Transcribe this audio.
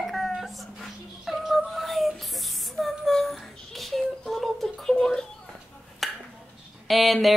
And the lights and the cute little decor. And there.